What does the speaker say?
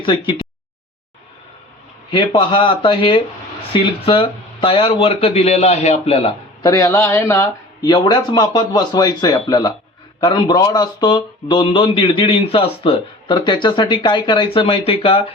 किती. हे पहा, आता हे सिल्कचं तयार वर्क दिलेलं आहे आपल्याला. तर याला आहे ना एवढ्याच मापात बसवायचं आहे आपल्याला, कारण ब्रॉड असतो 2-2 1.5-1.5 इंच असतं. तर त्याच्यासाठी काय करायचं माहिती आहे का?